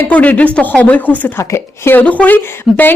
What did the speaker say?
বেংকৰ নিৰ্দিষ্ট সময়সূচী থাকে, সেই অনুসৰি বেংক।